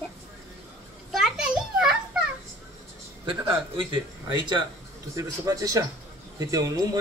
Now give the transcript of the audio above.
Toată linia asta? Păi da, da, uite, aici tu trebuie să faci așa. Câte un număr.